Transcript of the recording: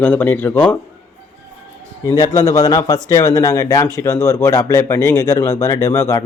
வந்து பண்ணிகிட்டு இருக்கோம். இந்த இடத்துல வந்து பார்த்தோன்னா ஃபஸ்ட்டே வந்து நாங்கள் டேம் ஷீட் வந்து ஒரு கோடு அப்ளை பண்ணி இங்கே இருக்கிறவங்களுக்கு வந்து பார்த்தீங்கன்னா டெமோ காட்டணும்.